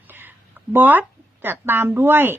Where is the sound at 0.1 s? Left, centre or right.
Right.